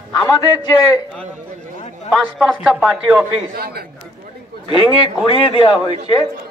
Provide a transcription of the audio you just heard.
আমাদের যে পাঁচ পাঁচটা পার্টি অফিস ভেঙে গুড়িয়ে দেওয়া হয়েছে।